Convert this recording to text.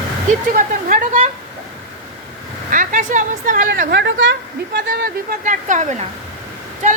কিচ্ছু করতে না, ঘরে ঢোকা। আকাশে অবস্থা ভালো না, ঘরে ঢোকা। বিপদের বিপদ রাখতে হবে না। চলো।